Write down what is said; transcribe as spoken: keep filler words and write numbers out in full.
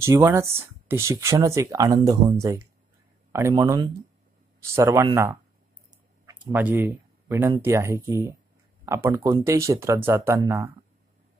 जीवनच, ते शिक्षणच एक आनंद होऊन जाईल. आणि म्हणून सर्वांना माझी विनंती आहे की आपण कोणत्याही क्षेत्रात जाताना.